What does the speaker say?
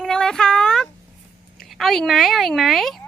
จังเลยครับ เอาอีกไหมเอาอีกไหม